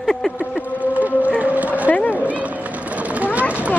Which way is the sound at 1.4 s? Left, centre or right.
Right.